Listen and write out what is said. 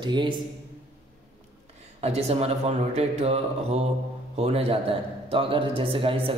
ठीक है। अब जैसे हमारा फ़ोन रोटेट होने जाता है तो अगर जैसे गाइस।